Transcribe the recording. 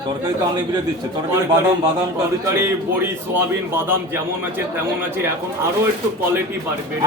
তরকারি তো আনলিমিটেড দিচ্ছে, তরকারি বাদামটা দিচ্ছে। তরকারি, বড়ি, সোয়াবিন, বাদাম যেমন আছে তেমন আছে। এখন আরো একটু কোয়ালিটি বাড়বে।